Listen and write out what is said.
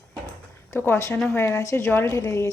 তো কষানো হয়ে গেছে, জল ঢেলে দিয়েছি।